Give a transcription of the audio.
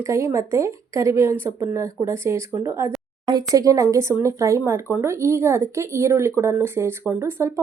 ಕಾಯಿ ಮತ್ತು ಕರಿಬೇವಿನ ಸೊಪ್ಪನ್ನು ಕೂಡ ಸೇರಿಸ್ಕೊಂಡು ಅದು 5 ಸೆಕೆಂಡ್ ಹಂಗೆ ಸುಮ್ಮನೆ ಫ್ರೈ ಮಾಡಿಕೊಂಡು, ಈಗ ಅದಕ್ಕೆ ಈರುಳ್ಳಿ ಕೂಡ ಸೇರಿಸ್ಕೊಂಡು ಸ್ವಲ್ಪ.